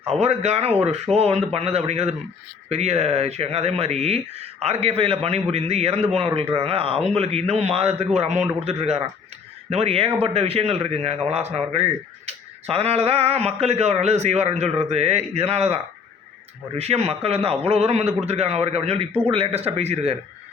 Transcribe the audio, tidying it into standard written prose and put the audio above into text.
அவருக்கான ஒரு ஷோ வந்து பண்ணது அப்படிங்கிறது பெரிய விஷயங்க. அதே மாதிரி RK5ல பணிபுரிந்து இறந்து போனவர்கள் இருக்காங்க, அவங்களுக்கு இன்னமும் மாதத்துக்கு ஒரு அமௌண்ட் கொடுத்துட்ருக்காராம். இந்த மாதிரி ஏகப்பட்ட விஷயங்கள் இருக்குங்க கமல்ஹாசன் அவர்கள். ஸோ அதனால தான் மக்களுக்கு அவர் நல்லது செய்வார்னு சொல்கிறது. இதனால தான் ஒரு விஷயம் மக்கள் வந்து அவ்வளோ தூரம் வந்து கொடுத்துருக்காங்க அவருக்கு அப்படின்னு சொல்லிட்டு இப்போ கூட லேட்டஸ்ட்டாக பேசியிருக்காரு.